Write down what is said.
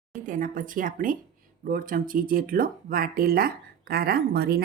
તેના પછી આપણે 1.5 ચમચી જેટલો વાટેલા કાળા મરી.